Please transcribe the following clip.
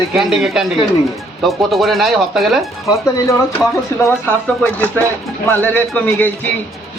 ক্যান্টিনে ক্যান্টিনে। ক্যান্টিনে। তো কত করে নেয় হপ্তা গেলে? হপ্তা নিলে ওরা 600 ছিল, আবার 700 করে দিচ্ছে, মালের রেট কমে গেছি।